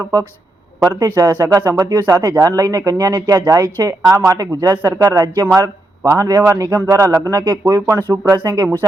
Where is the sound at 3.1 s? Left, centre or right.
Right.